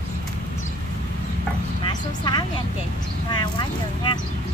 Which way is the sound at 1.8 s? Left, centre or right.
Centre.